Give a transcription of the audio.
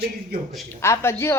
लगेच घेऊ का तिला? आता जे.